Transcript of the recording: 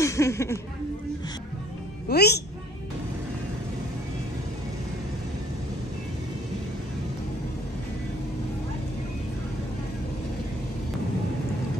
Uy.